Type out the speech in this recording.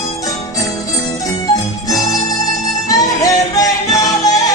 Eres reina.